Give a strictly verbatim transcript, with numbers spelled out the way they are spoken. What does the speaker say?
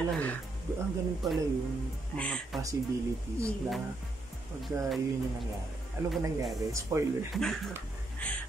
Lang eh. Ah, ganun pala yung mga possibilities Mm. na pagka yun yung nangyari. Ano ba nangyari? Spoiler.